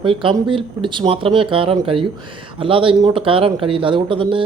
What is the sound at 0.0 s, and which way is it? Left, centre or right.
Speech, right.